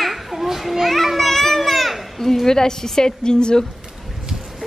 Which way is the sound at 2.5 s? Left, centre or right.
Centre.